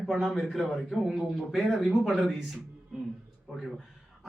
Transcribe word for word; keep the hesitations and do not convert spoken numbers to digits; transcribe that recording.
பண்ணாம இருக்கிற வரைக்கும் உங்க உங்க பேரை ரிமூவ் பண்றது ஈஸி. ம். ஓகேவா?